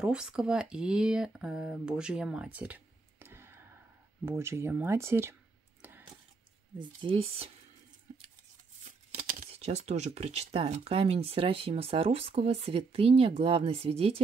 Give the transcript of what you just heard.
Саровского и Божья Матерь. Божья Матерь. Здесь сейчас тоже прочитаю. Камень Серафима Саровского, святыня, главный свидетель.